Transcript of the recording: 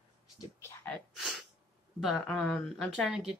Stupid cat. But I'm trying to get